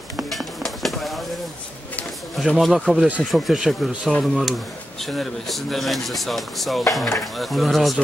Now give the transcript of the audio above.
Hocam Allah kabul etsin. Çok teşekkür ederiz. Sağ olun, var olun. Şener Bey, sizin de emeğinize sağlık. Sağ olun, var olun. Allah razı olsun.